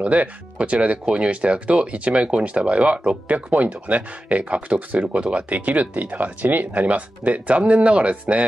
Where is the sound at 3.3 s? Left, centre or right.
Right.